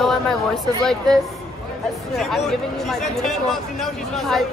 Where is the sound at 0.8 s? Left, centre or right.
Centre.